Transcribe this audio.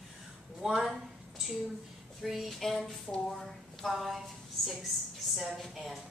1, 2, 3, and 4, 5, 6, 7, and.